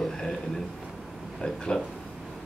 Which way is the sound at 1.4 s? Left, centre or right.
Centre.